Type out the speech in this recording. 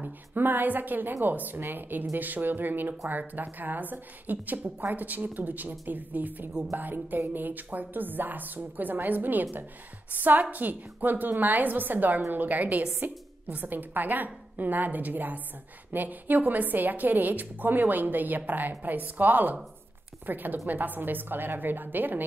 Mas aquele negócio, né? Ele deixou eu dormir no quarto da casa e, tipo, o quarto tinha tudo. Tinha TV, frigobar, internet, quartozaço, uma coisa mais bonita. Só que, quanto mais você dorme num lugar desse, você tem que pagar. Nada de graça, né? E eu comecei a querer, tipo, como eu ainda ia pra escola, porque a documentação da escola era verdadeira, né?